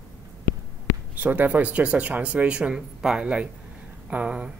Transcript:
So therefore it's just a translation by like